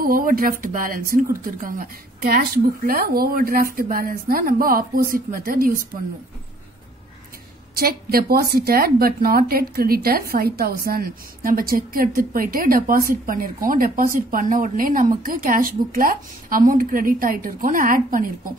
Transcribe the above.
Over draft balance கொடுத்துருக்காங்க. Cash புக்ல over draft பேலன்ஸ்னா நம்ம opposite method use பண்ணுவோம். Cheque deposited but not yet credited 5,000. நம்ம செக் எடுத்துட்டு போயிட்டு டெபாசிட் பண்ணிருக்கோம். டெபாசிட் பண்ண உடனே நமக்கு கேஷ் புக்ல அமௌண்ட் கிரெடிட் ஆயிட்டு இருக்கோம்னு ஆட் பண்ணிருப்போம்.